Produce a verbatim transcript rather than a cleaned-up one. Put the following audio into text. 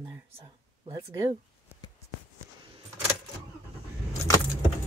There. So let's go.